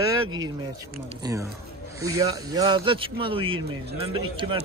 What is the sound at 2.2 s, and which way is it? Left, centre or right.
A man's voice, centre.